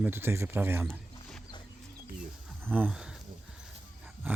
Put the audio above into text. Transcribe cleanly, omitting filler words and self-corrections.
My tutaj wyprawiamy. O.